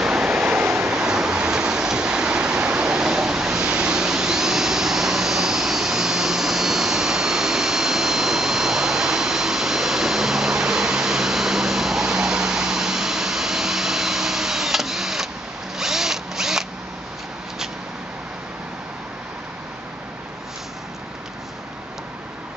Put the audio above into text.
(no speech)